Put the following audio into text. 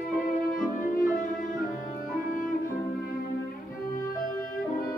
(no speech)